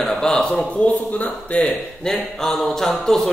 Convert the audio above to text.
ならば、その校則だってね、ちゃんとそ